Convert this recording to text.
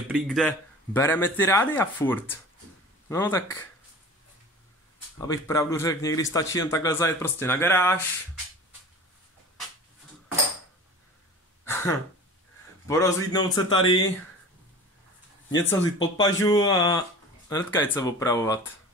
Prý kde bereme ty rádia furt? No tak, abych pravdu řekl, někdy stačí jen takhle zajet prostě na garáž. Porozhlídnout se tady, něco vzít pod pažu a hnedka jít se opravovat.